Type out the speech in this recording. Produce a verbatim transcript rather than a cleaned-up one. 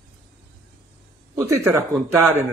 Potete raccontare